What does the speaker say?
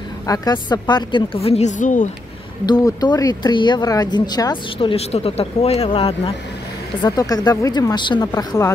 Оказывается, паркинг внизу Дуотори 3 евро один час, что ли, что-то такое. Ладно. Зато, когда выйдем, машина прохладная.